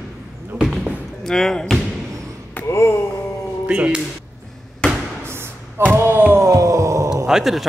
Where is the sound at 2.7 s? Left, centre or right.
Left.